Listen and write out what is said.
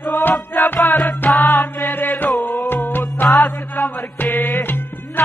शौक जबर था मेरे रोहतास कंवर के।